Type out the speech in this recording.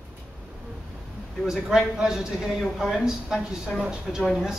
It was a great pleasure to hear your poems. Thank you so much for joining us.